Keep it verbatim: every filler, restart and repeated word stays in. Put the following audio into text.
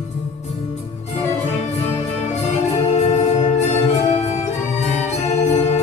(no speech)